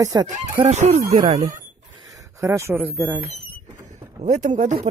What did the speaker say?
Поросят хорошо разбирали? Хорошо разбирали. В этом году.